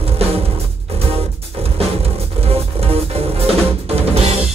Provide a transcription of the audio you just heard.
(no speech)